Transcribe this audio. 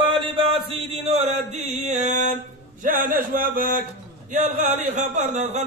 بعد سيدي نور الدين جانا جوابك يا الغالي خبرنا.